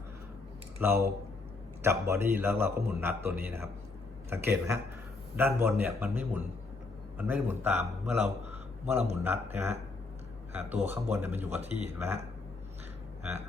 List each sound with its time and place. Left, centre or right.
0.8 s a man's voice: centre
11.6 s speech: right
11.9 s a man's voice: centre